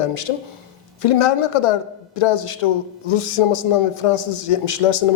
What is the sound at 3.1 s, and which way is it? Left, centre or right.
A man's voice, left.